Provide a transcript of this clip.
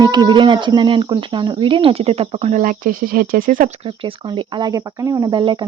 మీకు ఈ వీడియో నచ్చిందని అనుకుంటున్నాను. వీడియో నచ్చితే తప్పకుండా లైక్ చేసి, షేర్ చేసి, సబ్స్క్రైబ్ చేసుకోండి. అలాగే పక్కనే ఉన్న బెల్ ఐకాన్.